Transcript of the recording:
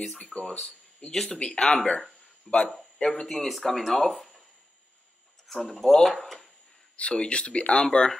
Because it used to be amber, but everything is coming off from the bulb. So it used to be amber.